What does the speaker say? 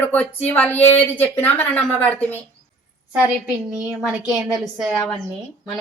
వచ్చి వాళ్ళు ఏది చెప్పినా మనం నమ్మబడుతుంది. సరే పిన్ని, మనకేం తెలుస్తుంది అవన్నీ? మనం.